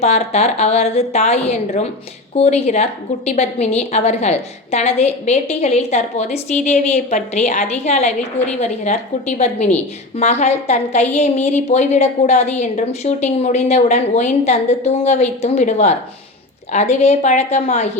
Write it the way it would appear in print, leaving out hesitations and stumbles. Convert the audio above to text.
பார்த்தார் அவரது தாய் என்றும் கூறுகிறார் குட்டி பத்மினி அவர்கள். தனது பேட்டிகளில் தற்போது ஸ்ரீதேவியை பற்றி அதிக அளவில் கூறி வருகிறார் குட்டி பத்மினி. மகள் தன் கையை மீறி போய்விடக்கூடாது என்றும் ஷூட்டிங் முடிந்தவுடன் ஒயின் தந்து தூங்க வைத்தும் விடுவார். அதுவே பழக்கமாகி.